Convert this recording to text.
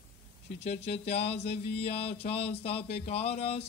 Și cercetează via aceasta pe care a